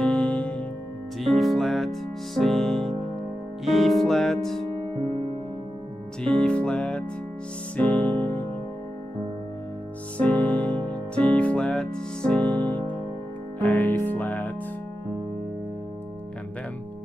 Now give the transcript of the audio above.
D, D flat, C, E flat, D flat, C, C, D flat, C, A flat, and then